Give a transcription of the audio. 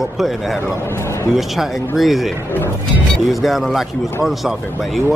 Got put in a headlock. He was chatting greasy. He was going on like he was on something, but he